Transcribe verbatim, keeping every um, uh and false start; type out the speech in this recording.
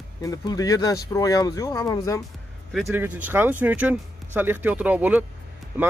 Endi pulni yerdan shipirib olganimiz yo'q, hammamiz ham tirikchilik uchun chiqamiz. Shuning uchun sal ehtiyotroq bo'lib.